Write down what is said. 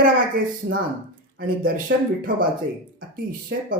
चंद्रभागेत स्नान आणि दर्शन विठोबाचे अतिशय.